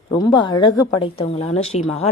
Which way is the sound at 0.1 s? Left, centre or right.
Centre.